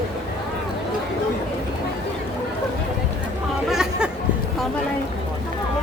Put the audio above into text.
หอมอะ หอมอะไร